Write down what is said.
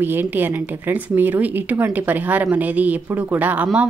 ఏంటి అని అంటే ఫ్రెండ్స్, మీరు ఇటువంటి పరిహారం అనేది ఎప్పుడు కూడా